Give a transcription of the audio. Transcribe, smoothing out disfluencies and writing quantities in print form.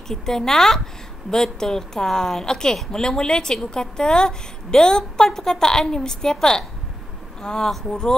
Kita nak betulkan. Okey, mula-mula cikgu kata depan perkataan ni mesti apa? Huruf.